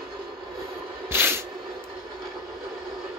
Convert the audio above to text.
(no speech)